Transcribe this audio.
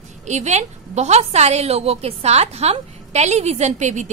Even बहुत सारे लोगों के साथ हम टेलीविजन पे भी।